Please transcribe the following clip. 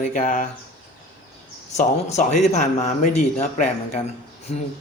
ฬิกา2ที่ผ่านมาไม่ดีดนะแปลกเหมือนกัน